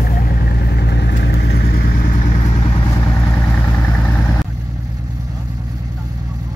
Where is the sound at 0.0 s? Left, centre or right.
Left; by 4.5 s centre.